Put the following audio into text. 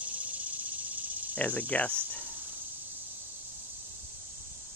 As a guest.